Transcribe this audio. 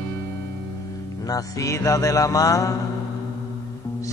Nacida de la mar.